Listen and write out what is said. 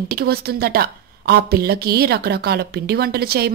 ఇంటికి వస్తుందట. ఆ పిల్లకి రకరకాల పిండి వంటలు.